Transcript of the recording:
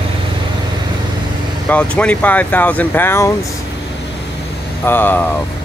About 25,000 pounds of